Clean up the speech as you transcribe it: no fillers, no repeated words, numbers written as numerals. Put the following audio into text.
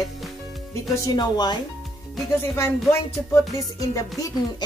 Because you know why? Because if I'm going to put this in the beaten